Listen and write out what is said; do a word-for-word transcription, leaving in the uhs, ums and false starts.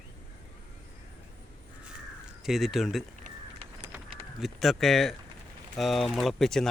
ചെയ്തിട്ടുണ്ട്. വിത്തൊക്കെ മുളപ്പിച്ച്.